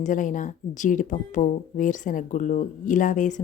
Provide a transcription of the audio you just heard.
గింజలైన జీడిపప్పు, వేరుశెనగ గుళ్ళు ఇలా వేసిన.